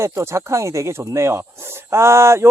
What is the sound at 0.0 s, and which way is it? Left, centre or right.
Speech, right.